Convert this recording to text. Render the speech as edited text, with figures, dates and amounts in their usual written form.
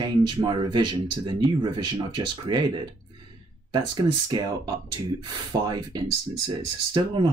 Change my revision to the new revision I've just created. That's going to scale up to 5 instances, still on